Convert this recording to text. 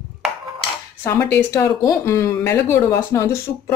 செம டேஸ்ட்டாக இருக்கும். மிளகோட வாசனை வந்து சூப்பராக.